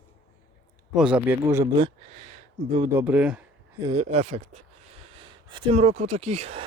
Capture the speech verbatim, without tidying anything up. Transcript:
Po zabiegu, żeby był dobry efekt. W tym roku takich